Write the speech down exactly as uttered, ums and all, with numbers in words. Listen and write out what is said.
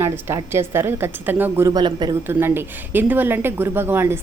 నాడు స్టార్ట్ చేస్తారో ఖచ్చితంగా గురుబలం పెరుగుతుందండి. ఎందువల్లంటే గురు భగవానుడి.